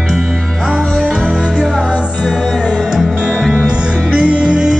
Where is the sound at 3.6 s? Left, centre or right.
Right.